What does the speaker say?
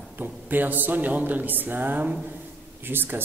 Donc personne ne rentre dans l'islam jusqu'à